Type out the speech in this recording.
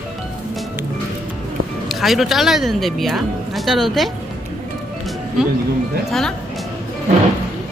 가위로 잘라야 되는데, 미야. 안 잘라도 돼? 응? 이건 돼? 괜찮아?